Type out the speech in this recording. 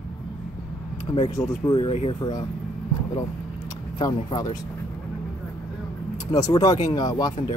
America's oldest brewery right here for little founding fathers. No, so we're talking Waffeln der